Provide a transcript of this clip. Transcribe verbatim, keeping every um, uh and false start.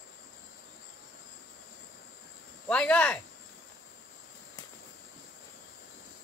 Oanh ơi.